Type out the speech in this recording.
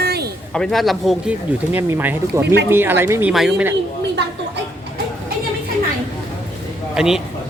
เอาเป็นว่าลำโพงที่อยู่ที่เนี้ยมีไมค์ให้ทุกตัว มีอะไรไม่มีไมค์บ้างไหมเนี่ย มีบางตัวไอ้เนี่ยไม่ใช่ไมค์ อันนี้